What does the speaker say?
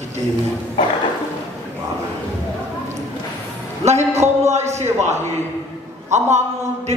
Kiti mi. Nahin khom lai se uva hi, amang ding.